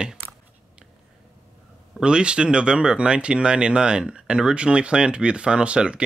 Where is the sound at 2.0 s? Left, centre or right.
Right.